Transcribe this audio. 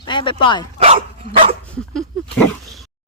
แม่ไปปล่อย